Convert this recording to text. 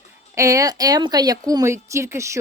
М-ка, яку ми тільки що.